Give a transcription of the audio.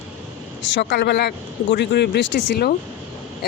সকালবেলা গুড়ি গুড়ি বৃষ্টি ছিল।